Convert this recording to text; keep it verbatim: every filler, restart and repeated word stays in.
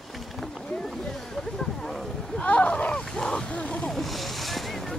Oh, they're so hot.